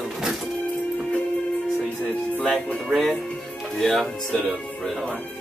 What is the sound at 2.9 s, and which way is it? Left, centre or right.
Speech, centre.